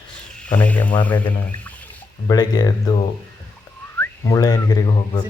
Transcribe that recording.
ಕೊನೆಗೆ ಮಾರನೇ ದಿನ ಬೆಳಗ್ಗೆ ಎದ್ದು ಮುಳ್ಳಯ್ಯನಗಿರಿಗೆ ಹೋಗಬೇಕು.